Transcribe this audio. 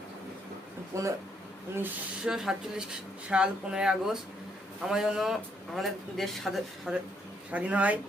1947 সাল 15ই আগস্ট আমার জন্য আমাদের দেশ স্বাধীন হয়।